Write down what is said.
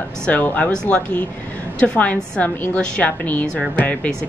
So I was lucky to find some English Japanese, or basically